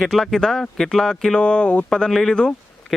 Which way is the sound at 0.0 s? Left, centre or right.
Centre.